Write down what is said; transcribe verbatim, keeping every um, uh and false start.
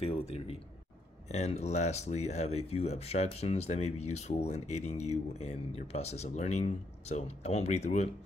Field theory. And lastly, I have a few abstractions that may be useful in aiding you in your process of learning. So I won't read through it.